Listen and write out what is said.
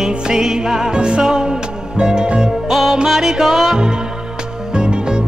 Save our soul, Almighty God.